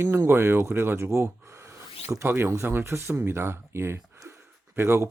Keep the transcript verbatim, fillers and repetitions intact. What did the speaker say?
있는 거예요. 그래가지고 급하게 영상을 켰습니다. 예. 배가